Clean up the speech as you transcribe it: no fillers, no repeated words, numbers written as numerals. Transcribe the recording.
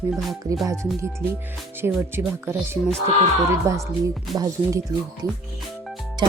मी भाकरी भाजून घेतली. शेवटची भाकर अशी मस्त कुरकुरीत भाजून घेतली होती.